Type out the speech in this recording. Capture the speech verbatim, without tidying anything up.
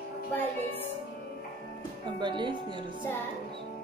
Болезнь. О болезни Да.